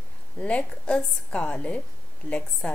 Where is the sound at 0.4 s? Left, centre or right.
Centre.